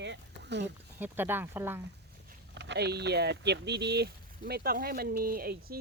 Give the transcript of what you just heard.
เห็ดกระด้างฝรั่ง ไอ้เก็บดีๆ ไม่ต้องให้มันมีไอ้ขี้